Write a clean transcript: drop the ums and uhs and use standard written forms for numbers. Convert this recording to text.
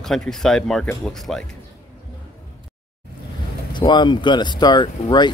Countryside Market looks like. So I'm going to start right